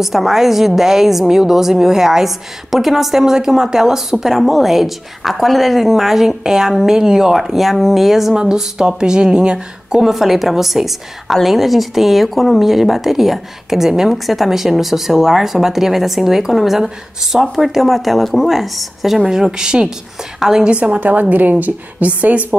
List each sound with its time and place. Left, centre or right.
0.0 s a woman's voice: centre
20.6 s a woman's voice: right